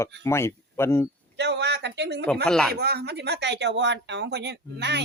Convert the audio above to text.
ไม้มัน เจ้าว่ากันจังหนึ่งมันสิมาใกล้บ่ มันสิมาใกล้เจ้าบ่ เอาพ่อใหญ่นาย